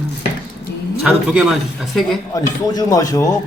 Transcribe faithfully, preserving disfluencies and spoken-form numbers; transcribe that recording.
네. 잔 두 개만 주시, 아, 세 개? 아니 소주 마셔.